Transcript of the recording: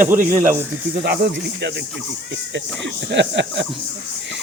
পরে গেলে লাভ, তুই তো তাতেও জিনিস না দেখতেছি।